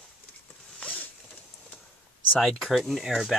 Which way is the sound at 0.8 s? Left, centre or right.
Left.